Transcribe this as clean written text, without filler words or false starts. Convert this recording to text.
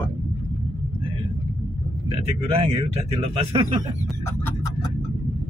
Tidak dikurangi, udah dilepas.